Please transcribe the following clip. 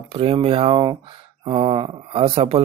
प्रेम बिहाव असफल।